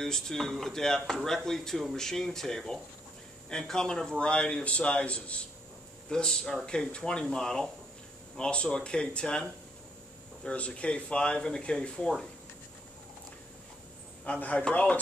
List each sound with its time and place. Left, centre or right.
0.0 s a man's voice: centre
14.2 s a man's voice: centre